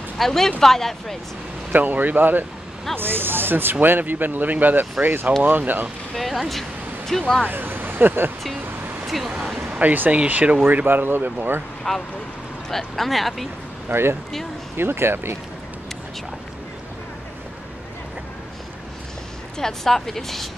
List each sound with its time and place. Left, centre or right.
0.2 s speech: centre
1.7 s speech: right
6.1 s speech: centre
7.1 s speech: centre
7.4 s speech: right
9.0 s a sound: centre
9.8 s speech: right
10.6 s speech: right
11.9 s speech: centre
14.8 s speech: right
19.6 s speech: centre